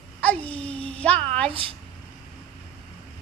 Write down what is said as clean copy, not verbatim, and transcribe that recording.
George.